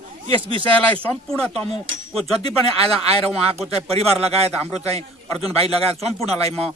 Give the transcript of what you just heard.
Yes विषयलाई सम्पूर्ण तमुको जति पनि आज आएर उहाँको चाहिँ परिवार लगायत हाम्रो चाहिँ अर्जुन भाइ लगायत सम्पूर्णलाई म।